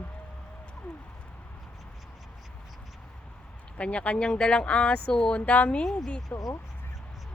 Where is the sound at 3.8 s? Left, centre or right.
Centre.